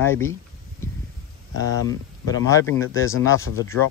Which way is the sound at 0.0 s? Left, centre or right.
Centre.